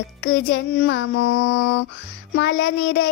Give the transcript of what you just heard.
ജന്മമോ? മലനിര.